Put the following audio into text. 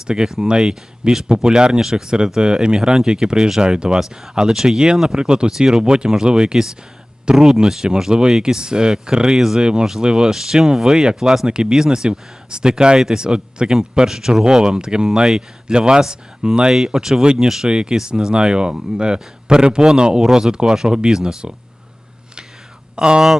Таких найбільш популярніших серед емігрантів, які приїжджають до вас. Але чи є, наприклад, у цій роботі, можливо, якісь труднощі, можливо, якісь кризи, можливо, з чим ви, як власники бізнесів, стикаєтесь от таким першочерговим, таким для вас найочевидніший якийсь, не знаю, перепона у розвитку вашого бізнесу?